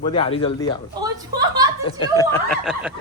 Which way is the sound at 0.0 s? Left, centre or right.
Centre.